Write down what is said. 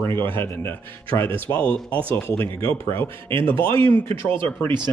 We're gonna go ahead and try this while also holding a GoPro. And the volume controls are pretty simple.